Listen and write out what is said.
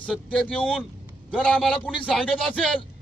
सत्तेत येऊन जर आम्हाला कुणी सांगत असेल.